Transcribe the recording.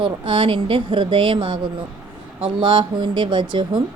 ഖുർആനിന്റെ ഹൃദയമാകുന്നു. അള്ളാഹുവിന്റെ വജ്ഹും.